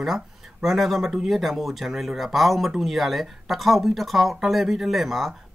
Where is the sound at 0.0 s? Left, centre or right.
Centre.